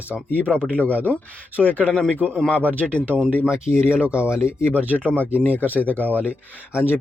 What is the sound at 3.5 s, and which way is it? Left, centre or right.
Speech, left.